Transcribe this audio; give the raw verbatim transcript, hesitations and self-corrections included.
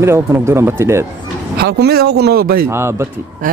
Mida hubkan duran bati dheed. Hal kumid ah ku nooga bahi. Haa, bati.